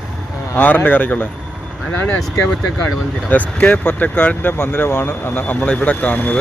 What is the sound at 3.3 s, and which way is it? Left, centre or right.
Speech, centre.